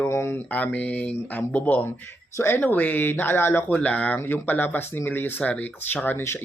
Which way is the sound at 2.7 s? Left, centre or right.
Left.